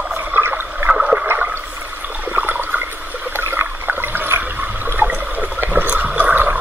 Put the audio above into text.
(no speech)